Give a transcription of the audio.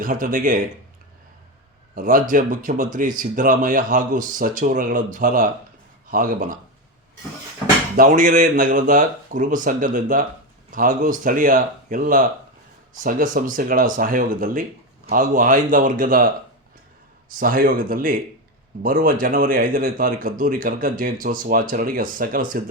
ಉದ್ಘಾಟನೆಗೆ ರಾಜ್ಯ ಮುಖ್ಯಮಂತ್ರಿ ಸಿದ್ದರಾಮಯ್ಯ ಹಾಗೂ ಸಚಿವರುಗಳ ದ್ವಾರ ಆಗಮನ. ದಾವಣಗೆರೆ ನಗರದ ಕುರುಬ ಸಂಘದಿಂದ ಹಾಗೂ ಸ್ಥಳೀಯ ಎಲ್ಲ ಸಂಘ ಸಂಸ್ಥೆಗಳ ಸಹಯೋಗದಲ್ಲಿ ಹಾಗೂ ಆಯ್ದ ವರ್ಗದ ಸಹಯೋಗದಲ್ಲಿ ಬರುವ ಜನವರಿ 5ನೇ ತಾರೀಕು ಅದ್ದೂರಿ ಕನಕ ಜಯಂತ್ಯೋತ್ಸವ ಆಚರಣೆಗೆ ಸಕಲ ಸಿದ್ಧ.